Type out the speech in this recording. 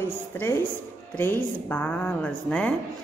3, 3 balas, né?